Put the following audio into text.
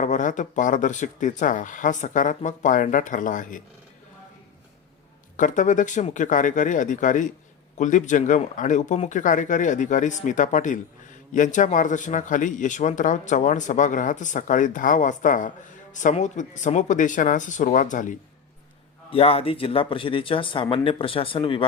कारभारात पारदर्शकतेचा हा सकारात्मक पायंडा ठरला आहे. कर्तव्यदक्ष मुख्य कार्यकारी अधिकारी कुलदीप जंगम आणि उपमुख्य कार्यकारी अधिकारी स्मिता पाटील यांच्या मार्गदर्शनाखाली यशवंतराव चव्हाण सभागृहात सकाळी 10 वाजता समुपदेशनास सुरुवात झाली. याआधी जिल्हा परिषदेच्या सामान्य प्रशासन विभाग.